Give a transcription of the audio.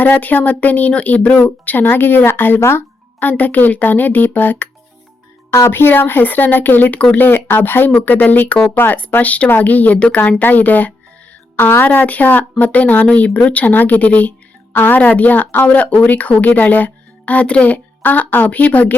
ಆರಾಧ್ಯ ಮತ್ತೆ ನೀನು ಇಬ್ರು ಚೆನ್ನಾಗಿದ್ದೀರಾ ಅಲ್ವಾ ಅಂತ ಕೇಳ್ತಾನೆ ದೀಪಕ್. ಅಭಿರಾಮ್ ಹೆಸರನ್ನ ಕೇಳಿದ ಕೂಡಲೇ ಅಭಯ್ ಮುಖದಲ್ಲಿ ಕೋಪ ಸ್ಪಷ್ಟವಾಗಿ ಎದ್ದು ಕಾಣ್ತಾ ಇದೆ. ಆರಾಧ್ಯ ಮತ್ತೆ ನಾನು ಇಬ್ರು ಚೆನ್ನಾಗಿದ್ದೀವಿ. ಆರಾಧ್ಯ ಅವರ ಊರಿಗೆ ಹೋಗಿದ್ದಾಳೆ. ಆದ್ರೆ ಆ ಅಭಿ ಬಗ್ಗೆ.